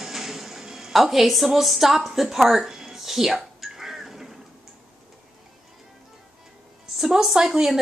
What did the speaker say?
Okay, so we'll stop the part here. So most likely in the